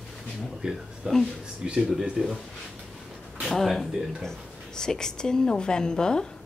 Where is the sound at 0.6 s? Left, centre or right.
Centre.